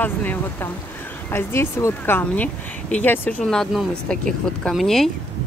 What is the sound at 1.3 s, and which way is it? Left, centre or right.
Speech, left.